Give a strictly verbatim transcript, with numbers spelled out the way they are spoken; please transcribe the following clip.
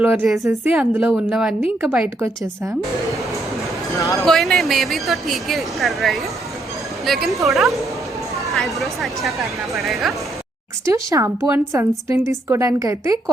Explore చేసేసి అందులో ఉన్నవన్నీ ఇంకా బయటకు వచ్చేసాం. कोई नहीं, मैं भी तो ठीक ही कर रही हूँ, लेकिन थोड़ा आईब्रोस अच्छा करना पड़ेगा. Next shampoo and sun screen తీసుకోవడానికి అయితే.